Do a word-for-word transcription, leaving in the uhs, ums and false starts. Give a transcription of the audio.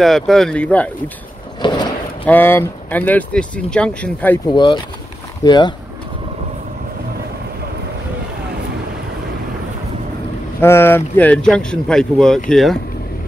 Uh, Burnley Road, um, and there's this injunction paperwork here. Um, yeah, injunction paperwork here.